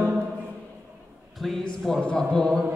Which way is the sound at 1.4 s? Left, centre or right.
Centre.